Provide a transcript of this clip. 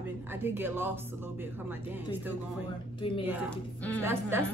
I did get lost a little bit. I'm like, dang, still going. 3 minutes and 54. That's.